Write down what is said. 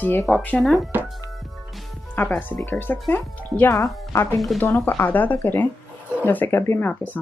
ये एक ऑप्शन है, आप ऐसे भी कर सकते हैं, या आप इनको दोनों को आधा आधा करें, जैसे कि अभी मैं आपके सामने।